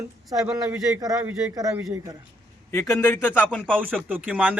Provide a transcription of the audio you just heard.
साहेबांना विजय करा, विजय करा, विजय करा. एकंदरीतच आपण पाहू शकतो की मांदळ.